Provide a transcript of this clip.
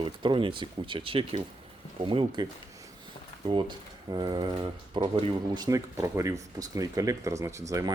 Електроніці, куча чеків, помилки. От, прогорів глушник, прогорів впускний колектор, значить, займаємося.